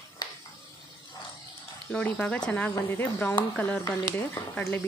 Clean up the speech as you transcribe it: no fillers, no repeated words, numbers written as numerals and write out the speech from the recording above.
ನೋಡಿ, ಇವಾಗ ಚೆನ್ನಾಗಿ ಬಂದಿದೆ, ಬ್ರೌನ್ ಕಲರ್ ಬಂದಿದೆ ಕಡಲೆ.